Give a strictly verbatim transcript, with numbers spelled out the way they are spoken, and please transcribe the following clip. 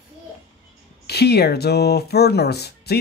Here the furnace.